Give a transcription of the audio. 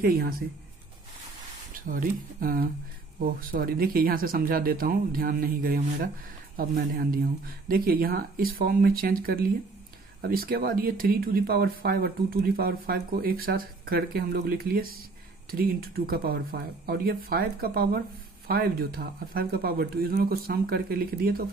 यहाँ से सॉरी, देखिए यहाँ से समझा देता हूँ, ध्यान नहीं गया मेरा, अब मैं ध्यान दिया हूँ। देखिए यहाँ इस फॉर्म में चेंज कर लिए। अब इसके बाद ये 3 to the power 5 और 2 to the power 5 को एक साथ करके हम लोग लिख लिए 3 इंटू 2 का पावर 5, और ये 5 का पावर 5 जो था और 5 का पावर 2, इस दोनों को सम करके लिख दिए तो।